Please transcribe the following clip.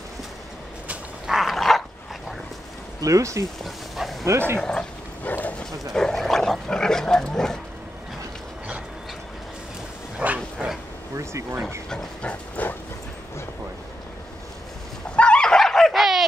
Lucy. Lucy. What's that? Where's the orange? Boy. Hey!